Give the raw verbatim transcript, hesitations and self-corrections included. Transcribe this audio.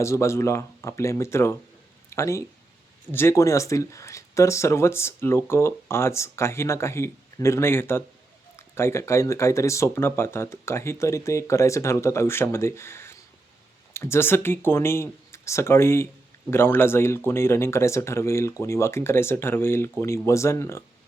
आजूबाजूला आपले मित्र आणि जे कोणी असतील, तर सर्वच लोकं आज काही ना काही निर्णय घेतात, काही काही काहीतरी स्वप्न पाहतात, काहीतरी ते करायचं ठरवतात आयुष्यामध्ये. जसं की कोणी सकाळी ग्राउंडला जाईल, कोणी रनिंग करायचं ठरवेल, कोणी वॉकिंग करायचं ठरवेल, कोणी वजन.